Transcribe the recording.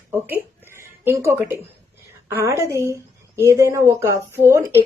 Okay, ఇంకొకటి, ఆడది ఏదైనా ఒక ఫోన్.